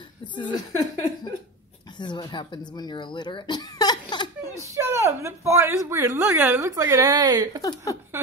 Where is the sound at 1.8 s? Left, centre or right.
Centre.